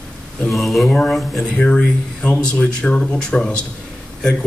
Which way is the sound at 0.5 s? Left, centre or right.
Centre.